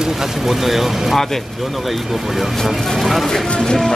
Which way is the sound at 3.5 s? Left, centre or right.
Centre.